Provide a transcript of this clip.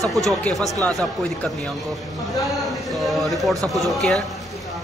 सब कुछ okay, first class है, अब कोई दिक्कत नहीं है उनको। तो रिपोर्ट सब कुछ ओके है।